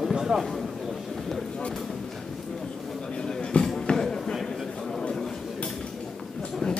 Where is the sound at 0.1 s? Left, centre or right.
Centre.